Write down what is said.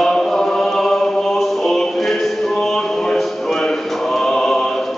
Alabamos, oh Cristo nuestro hermano.